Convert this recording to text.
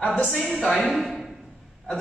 At the same time,